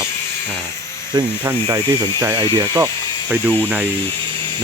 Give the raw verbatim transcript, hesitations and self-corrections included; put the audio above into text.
อ่าซึ่งท่านใดที่สนใจไอเดียก็ไปดูใน